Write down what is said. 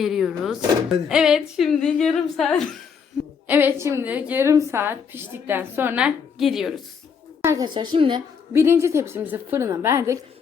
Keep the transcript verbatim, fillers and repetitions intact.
Veriyoruz. Evet, şimdi yarım saat. Evet, şimdi yarım saat piştikten sonra geliyoruz. Arkadaşlar, şimdi birinci tepsimizi fırına verdik.